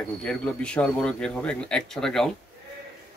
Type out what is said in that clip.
দেখেন ঘেরগুলো বিশাল বড় ঘের হবে, একদম এক ছাড়া গ্রাউন্ড।